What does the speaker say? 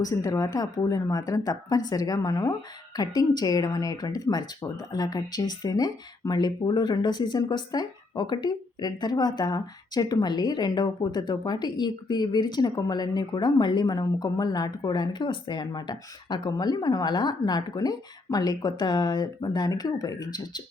పూసిన తర్వాత ఆ పూలను మాత్రం తప్పనిసరిగా మనము కటింగ్ చేయడం అనేటువంటిది మర్చిపోవద్దు. అలా కట్ చేస్తేనే మళ్ళీ పూలు రెండో సీజన్కి వస్తాయి. ఒకటి తర్వాత చెట్టు మళ్ళీ రెండవ పూతతో పాటు ఈ విరిచిన కొమ్మలన్నీ కూడా మళ్ళీ మనం కొమ్మలు నాటుకోవడానికి వస్తాయి అన్నమాట. ఆ కొమ్మల్ని మనం అలా నాటుకొని మళ్ళీ కొత్త దానికి ఉపయోగించవచ్చు.